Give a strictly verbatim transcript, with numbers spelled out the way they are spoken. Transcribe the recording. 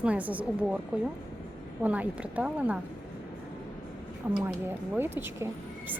Знизу з уборкою. Вона і приталена, має виточки.